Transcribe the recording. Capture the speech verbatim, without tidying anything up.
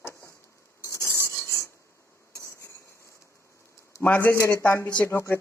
माझे जरी तांबीचे ढोकळे.